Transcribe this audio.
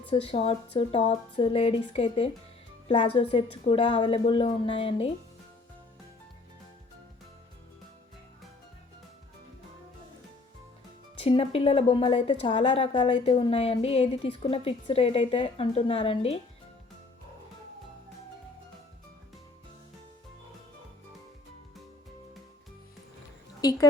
Shorts, tops, లేడీస్కి అయితే palazzo sets కూడా అవైలబుల్లో ఉన్నాయండి. చిన్నపిల్లల బొమ్మలు అయితే చాలా రకాలైతే ఉన్నాయండి. ఏది తీసుకున్న ఫిక్స్ రేట్ అయితే అంటున్నారండి. ఇక్కడ.